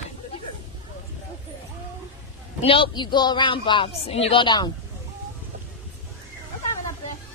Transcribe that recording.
Nope, you go around Bob's and you go down.